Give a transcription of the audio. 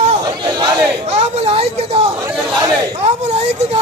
కాపుల ఐక్యత, కాపుల ఐక్యత.